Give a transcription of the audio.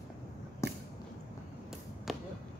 Yep.